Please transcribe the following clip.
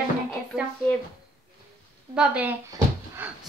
È possibile. Vabbè.